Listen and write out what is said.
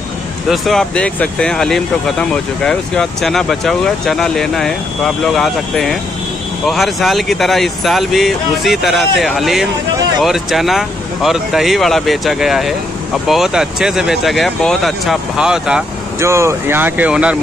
दोस्तों आप देख सकते हैं हलीम तो ख़त्म हो चुका है, उसके बाद चना बचा हुआ है, चना लेना है तो आप लोग आ सकते हैं। और हर साल की तरह इस साल भी उसी तरह से हलीम और चना और दही वड़ा बेचा गया है और बहुत अच्छे से बेचा गया, बहुत अच्छा भाव था। जो यहाँ के ओनर।